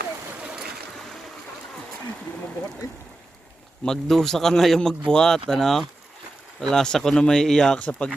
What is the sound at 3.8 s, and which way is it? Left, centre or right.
Speech, centre.